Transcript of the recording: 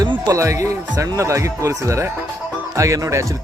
Simple ಆಗಿ ಸಣ್ಣದಾಗಿ ಕೂರಿಸಿದ್ದಾರೆ. ಹಾಗೆ ನೋಡಿ, ಆಕ್ಚುಲಿ.